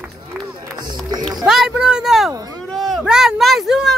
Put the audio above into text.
Vai, Bruno! Bruno, mais uma,